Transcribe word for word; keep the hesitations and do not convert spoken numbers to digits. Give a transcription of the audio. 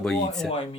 Боїться. Ой,